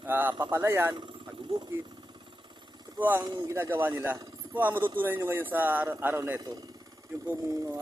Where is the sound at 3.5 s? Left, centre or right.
Right.